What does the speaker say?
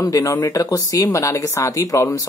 Denominator को same बनाने के साथ ही प्रॉब्लम।